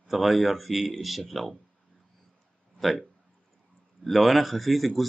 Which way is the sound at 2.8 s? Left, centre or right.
Centre.